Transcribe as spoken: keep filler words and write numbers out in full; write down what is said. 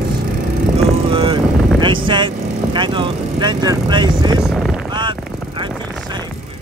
To, uh, they said kind of danger places, but I feel safe.